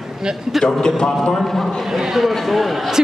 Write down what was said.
Don't get popcorn? Too